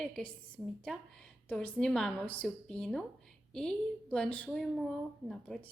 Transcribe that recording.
Якесь сміття. Тож знімаємо всю піну і бланшуємо на протязі.